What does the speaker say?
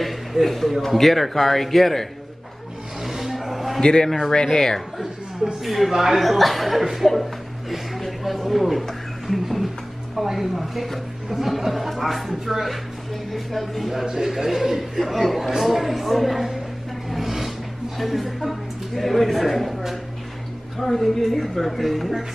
Get her, Kari, get her. Get in her red hair. I like he was gonna kick her. You gotta say thank you. Hey, wait a second. Kari didn't get his birthday.